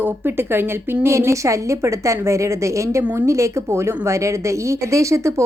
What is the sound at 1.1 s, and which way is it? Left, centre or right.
A woman's voice, right.